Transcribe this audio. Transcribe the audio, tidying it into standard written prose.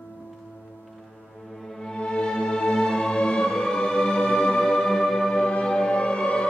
(no speech)